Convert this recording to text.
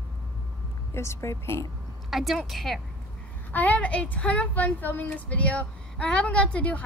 You have spray paint. I don't care. I had a ton of fun filming this video, and I haven't got to do